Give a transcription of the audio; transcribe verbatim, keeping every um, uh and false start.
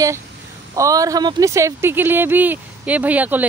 और हम अपनी सेफ्टी के लिए भी ये भैया को ले।